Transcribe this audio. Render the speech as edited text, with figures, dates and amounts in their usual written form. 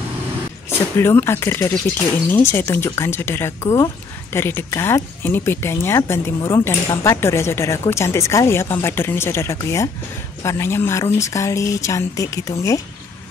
Sebelum akhir dari video ini, saya tunjukkan saudaraku dari dekat. Ini bedanya Bantimurung dan Pompadour ya saudaraku. Cantik sekali ya Pompadour ini saudaraku ya. Warnanya marun sekali, cantik gitu nggih.